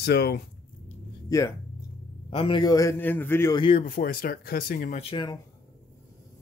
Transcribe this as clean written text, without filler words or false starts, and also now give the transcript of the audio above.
So, yeah. I'm going to go ahead and end the video here before I start cussing in my channel.